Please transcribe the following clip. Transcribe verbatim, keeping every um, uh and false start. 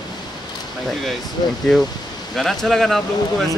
Thank you guys. Thank you. गाना अच्छा लगा ना आप लोगों को वैसे?